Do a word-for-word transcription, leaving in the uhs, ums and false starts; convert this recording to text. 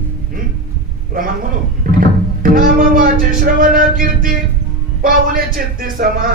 हम्म? प्रमाण म्हणू. नाम वाचे श्रवण कीर्ती पाऊले चित्ती समा.